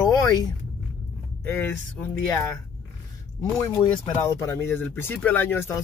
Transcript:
Hoy es un día muy, muy esperado para mí. Desde el principio del año he estado